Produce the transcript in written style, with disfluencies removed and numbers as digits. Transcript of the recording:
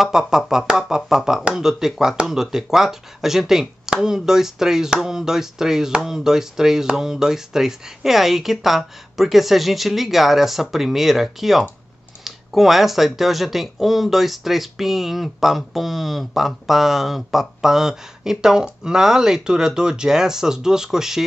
Pa, pa, pa, pa, pa, pa, pa, pa, 1, 2, 3, 4, 1, 2, 3, 4. A gente tem 1, 2, 3, 1, 2, 3, 1, 2, 3, 1, 2, 3. É aí que tá, porque se a gente ligar essa primeira aqui, ó, com essa, então a gente tem 1, 2, 3, pim, pam, pum, pam, pam, pam, pam. Então, na leitura do jazz, essas duas colcheias